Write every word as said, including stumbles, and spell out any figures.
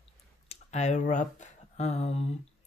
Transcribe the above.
I wrap um.